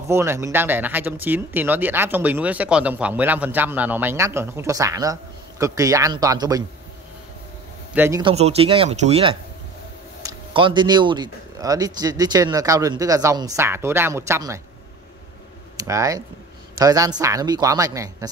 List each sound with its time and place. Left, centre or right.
0.1 s speech: centre
7.9 s speech: centre
8.2 s speech: right
15.9 s speech: centre